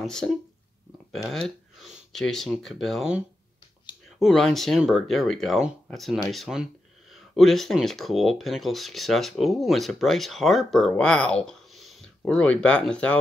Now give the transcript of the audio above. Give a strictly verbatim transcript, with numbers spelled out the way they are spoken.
Johnson. Not bad. Jason Cabell. Ooh, Ryne Sandberg. There we go. That's a nice one. Ooh, this thing is cool. Pinnacle Success. Ooh, it's a Bryce Harper. Wow. We're really batting a thousand.